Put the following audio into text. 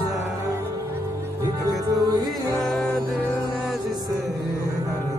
एक तू ही है दिल है जिसे।